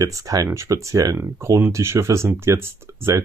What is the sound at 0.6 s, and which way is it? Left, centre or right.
Speech, right.